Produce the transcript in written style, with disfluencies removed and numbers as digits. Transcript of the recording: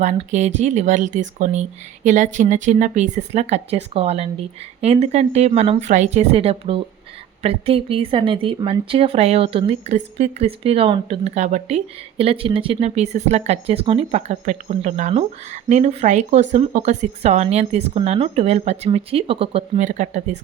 1 KG లివర్లు తీసుకొని ఇలా చిన్న చిన్న పీసెస్లా కట్ చేసుకోవాలండి. ఎందుకంటే మనం ఫ్రై చేసేటప్పుడు ప్రతి పీస్ అనేది మంచిగా ఫ్రై అవుతుంది, క్రిస్పీ క్రిస్పీగా ఉంటుంది. కాబట్టి ఇలా చిన్న చిన్న పీసెస్లా కట్ చేసుకొని పక్కకు పెట్టుకుంటున్నాను. నేను ఫ్రై కోసం ఒక 6 ఆనియన్ తీసుకున్నాను, 12 పచ్చిమిర్చి, ఒక కొత్తిమీర కట్ట తీసుకున్నాను.